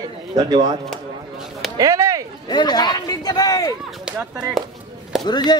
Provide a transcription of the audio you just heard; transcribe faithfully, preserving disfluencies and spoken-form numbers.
धन्यवाद। गुरुजी।